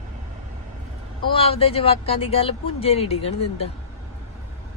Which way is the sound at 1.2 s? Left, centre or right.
Centre.